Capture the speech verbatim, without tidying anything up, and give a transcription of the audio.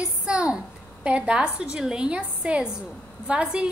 São pedaço de lenha aceso, vasilhinha.